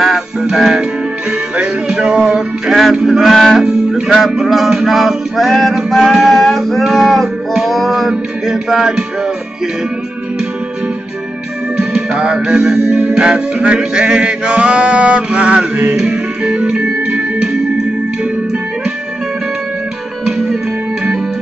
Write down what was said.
After that, lay short, cast the glass, look up along, I'll swear to my eyes, all for to get back to a kid. Start living, that's the next thing on my list.